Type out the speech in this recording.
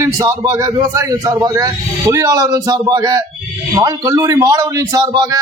சார்பாக, விவசாயிகள் சார்பாக, தொழிலாளர்கள் சார்பாக, கல்லூரி மாணவர்களின் சார்பாக.